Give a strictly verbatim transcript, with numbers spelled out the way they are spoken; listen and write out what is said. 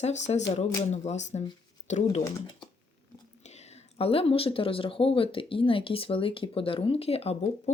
Це все зароблено власним трудом. Але можете розраховувати і на якісь великі подарунки або.